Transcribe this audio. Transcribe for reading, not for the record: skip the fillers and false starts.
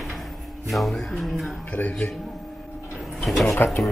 Não, né? Não. Peraí, vê. Entrou 14.